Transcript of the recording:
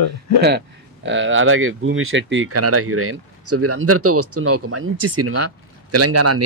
అలాగే భూమి Shetty Kannada heroine. So వీరందరితో వస్తున్న ఒక మంచి సినిమా తెలంగాణ.